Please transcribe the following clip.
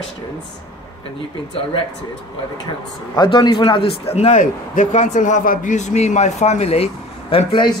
Questions, and you've been directed by the council. I don't even understand. No, the council have abused me, my family, and placed.